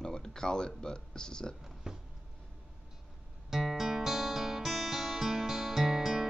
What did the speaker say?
Know what to call it, but this is it.